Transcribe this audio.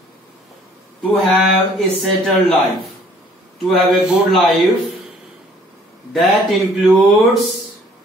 To have a settled life, to have a good life that includes